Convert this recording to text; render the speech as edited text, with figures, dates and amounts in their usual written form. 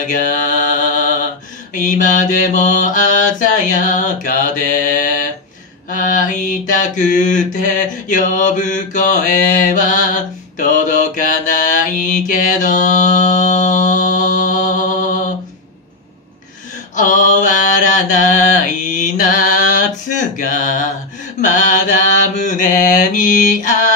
が今でも鮮やかで、会いたくて呼ぶ声は届かないけど、終わらない夏がまだ胸に。